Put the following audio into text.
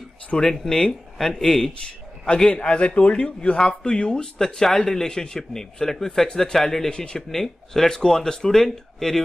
Student name and age. Again, as I told you, you have to use the child relationship name. So let me fetch the child relationship name. So let's go on the student. Here you